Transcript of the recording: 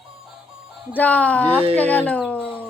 যা, আটকে গেল।